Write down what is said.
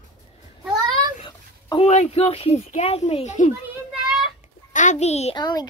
Hello? Oh my gosh, you scared me. Anybody in there? Abby, only.